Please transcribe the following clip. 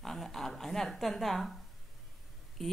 അതിനർത്ഥം എന്താ?